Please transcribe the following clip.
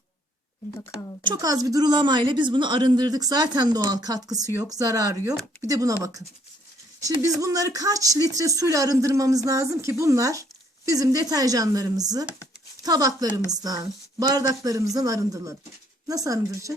Bunda kaldı. Çok az bir durulamayla biz bunu arındırdık. Zaten doğal katkısı yok, zararı yok. Bir de buna bakın. Şimdi biz bunları kaç litre suyla arındırmamız lazım ki bunlar bizim deterjanlarımızı tabaklarımızdan, bardaklarımızdan arındıralım. Nasıl arındıracağız?